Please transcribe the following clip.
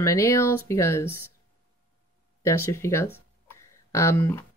My nails because that's just because.